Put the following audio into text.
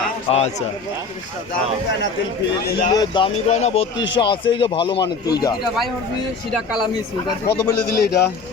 আচ্ছা, দামি গয়না 3200 আছে, এই যে ভালো মানের তিলটা। কত বলে দিলে এটা?